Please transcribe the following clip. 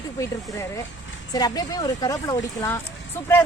போயிட்டு இருக்கிறாரு. சரி, அப்படியே போய் ஒரு கருவேப்பிலை ஒடிக்கலாம். சூப்பரா.